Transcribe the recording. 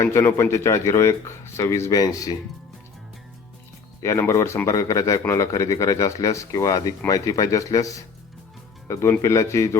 9545012682 या नंबरवर संपर्क करायचा आहे कोणाला खरेदी करायचा असल्यास किंवा अधिक माहिती पाहिजे असल्यास. तर दोन पिल्लाची.